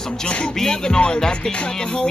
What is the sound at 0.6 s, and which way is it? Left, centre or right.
Speech, centre.